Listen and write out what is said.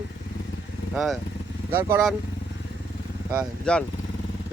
হ্যাঁ, দাঁড় করান। হ্যাঁ, যান।